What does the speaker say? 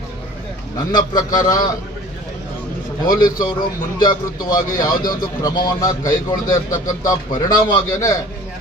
ನನ್ನ ಪ್ರಕಾರ ಪೊಲೀಸವರು ಮುಂಜಾಗೃತವಾಗಿ ಯಾವುದೇ ಒಂದು ಕ್ರಮವನ್ನು ಕೈಗೊಳ್ಳದೇ ಇರ್ತಕ್ಕಂಥ ಪರಿಣಾಮವಾಗೇನೆ.